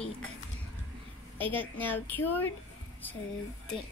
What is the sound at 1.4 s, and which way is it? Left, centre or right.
A woman's voice, centre.